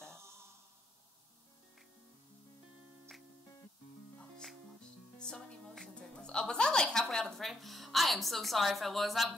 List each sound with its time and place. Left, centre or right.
3.1 s music: centre
5.2 s music: centre